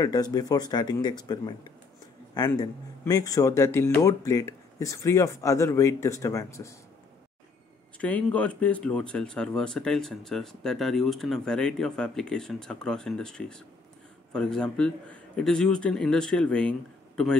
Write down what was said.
Before starting the experiment, and then make sure that the load plate is free of other weight disturbances. Strain gauge based load cells are versatile sensors that are used in a variety of applications across industries. For example, it is used in industrial weighing to measure